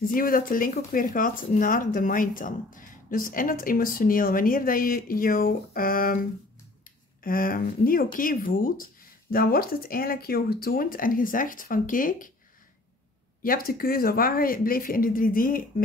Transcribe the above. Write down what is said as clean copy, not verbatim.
Zien we dat de link ook weer gaat naar de mind dan. Dus in het emotioneel, wanneer dat je jou niet oké voelt, dan wordt het eigenlijk jou getoond en gezegd van kijk, je hebt de keuze, waar blijf je in de 3D